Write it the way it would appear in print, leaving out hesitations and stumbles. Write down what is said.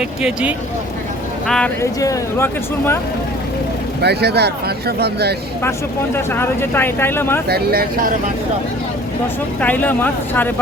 KG. আর এই যে rocket Surma? 22,550। 550। আর ওই যে টাইলা মাছ? 4,550। দর্শক, টাইলা মাছ।